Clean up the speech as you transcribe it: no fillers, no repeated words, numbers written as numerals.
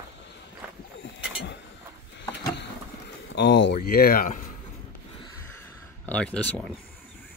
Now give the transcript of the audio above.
Oh yeah. I like this one.